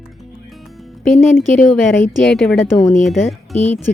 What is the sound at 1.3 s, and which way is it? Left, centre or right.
Speech, centre.